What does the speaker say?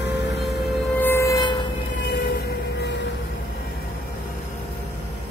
(no speech)